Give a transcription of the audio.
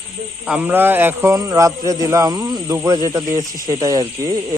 আমরা এখন রাত্রে দিলাম, দুপুরে যেটা দিয়েছি সেটাই আর কি।